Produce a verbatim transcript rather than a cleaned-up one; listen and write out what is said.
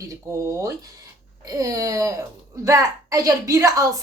Bir qoy. E, və əgər biri alsan.